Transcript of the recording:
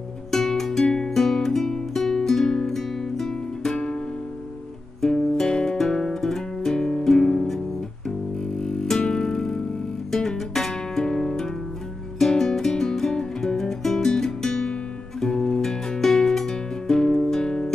(no speech)